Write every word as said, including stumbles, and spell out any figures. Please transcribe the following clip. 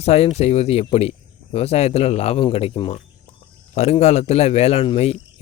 விவசாயம் செய்வது எப்படி? விவசாயத்தில் லாபம் கிடைக்குமா? வருங்காலத்தில் வேளாண்மை.